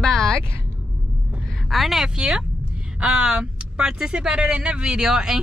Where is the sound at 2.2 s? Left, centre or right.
Centre.